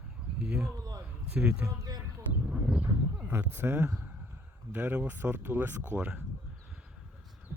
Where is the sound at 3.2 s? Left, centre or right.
Right.